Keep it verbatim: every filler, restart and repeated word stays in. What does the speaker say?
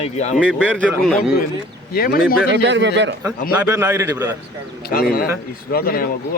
మీ పేరు చెప్పున్నా. మీ పేరు? నా పేరు నాగిరెడ్డి బ్రదర్. ఈ సుధాకర్.